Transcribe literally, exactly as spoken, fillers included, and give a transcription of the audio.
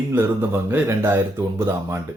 இருந்தவங்க இரண்டாயிரத்தி ஒன்பதாம் ஆண்டு.